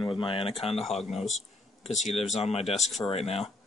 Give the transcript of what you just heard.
With my Anaconda Hognose, because he lives on my desk for right now.